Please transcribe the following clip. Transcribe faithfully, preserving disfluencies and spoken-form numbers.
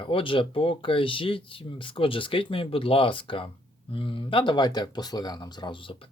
Отже, покажіть, отже, скажіть мені, будь ласка, м, а давайте по слов'янам зразу.